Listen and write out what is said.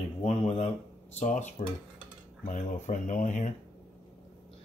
One without sauce for my little friend Noah here.